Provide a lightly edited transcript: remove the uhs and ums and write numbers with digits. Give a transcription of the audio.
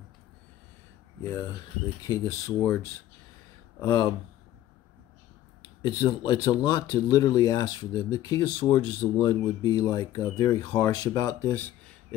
Yeah, the King of Swords. It's a lot to literally ask for them. The King of Swords is the one would be like very harsh about this.